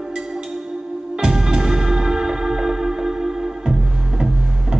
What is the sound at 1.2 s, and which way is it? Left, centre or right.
Music, centre.